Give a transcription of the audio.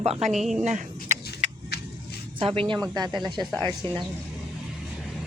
Ba kanina. Sabi niya magdadala siya sa Arsenal.